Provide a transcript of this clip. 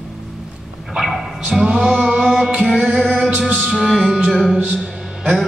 Talking to strangers. And